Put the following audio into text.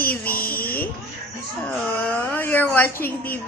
TV? Oh, you're watching TV.